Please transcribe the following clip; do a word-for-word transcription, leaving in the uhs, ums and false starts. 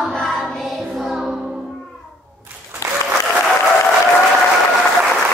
Ma maison.